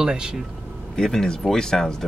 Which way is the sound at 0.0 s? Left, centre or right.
Right.